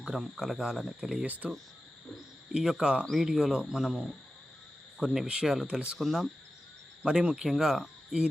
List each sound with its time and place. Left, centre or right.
0.1 s speech: centre
1.2 s speech: right
2.5 s speech: centre
5.2 s speech: centre
6.0 s speech: centre
7.0 s speech: centre